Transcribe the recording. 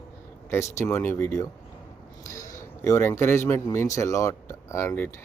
Testimony video. Your encouragement means a lot and it